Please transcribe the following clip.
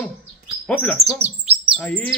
Vamos, filhote, vamos. Aí.